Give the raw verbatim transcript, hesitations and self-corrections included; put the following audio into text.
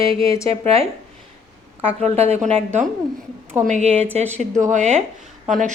হয়ে গিয়েছে প্রায়। কাঁকরোলটা দেখুন একদম কমে গিয়েছে সিদ্ধ হয়ে অনেক।